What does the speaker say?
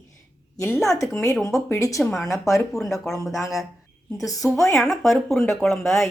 எல்லாத்துக்குமே ரொம்ப பிடிச்சமான பருப்பு உருண்டை குழம்பு தாங்க. இந்த சுவையான பருப்பு உருண்டை குழம்ப.